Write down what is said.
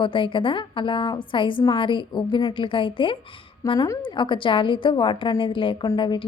అవుతాయి కదా, అలా సైజు మారి ఉబ్బినట్లుగా అయితే మనం ఒక జాలీతో వాటర్ అనేది లేకుండా వీటిని.